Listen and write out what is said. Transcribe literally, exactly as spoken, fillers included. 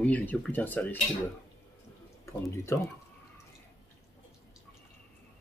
Oui, je me dis, oh putain, ça risque de prendre du temps.